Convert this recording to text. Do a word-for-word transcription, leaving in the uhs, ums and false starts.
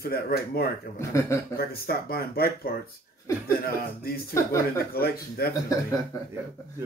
For that right mark, if I, if I can stop buying bike parts, then uh, these two are going in the collection, definitely. Yeah.